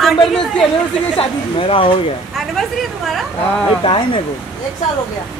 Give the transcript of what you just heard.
दिसंबर में इसकी एनिवर्सरी है शादी की। मेरा हो गया। एनिवर्सरी है तुम्हारा? हाँ। टाइम है वो। एक साल हो गया।